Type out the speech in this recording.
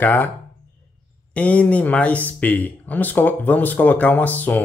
K, N mais P. Vamos colocar uma soma.